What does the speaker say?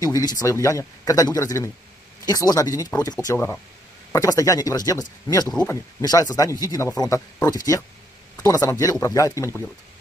И увеличить свое влияние, когда люди разделены. Их сложно объединить против общего врага. Противостояние и враждебность между группами мешают созданию единого фронта против тех, кто на самом деле управляет и манипулирует.